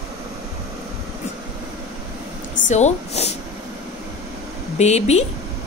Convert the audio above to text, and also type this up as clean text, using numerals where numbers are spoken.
So, baby.